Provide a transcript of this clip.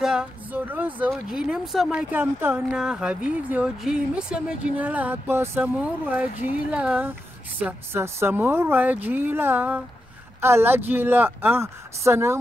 Zodozo jinem samai kamtona haviv ji misia mejina la kwa samora jila sa samora jila alajila ah sana.